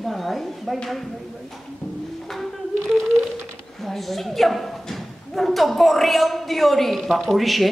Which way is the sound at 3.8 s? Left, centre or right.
Centre.